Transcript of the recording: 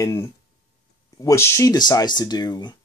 And what she decides to do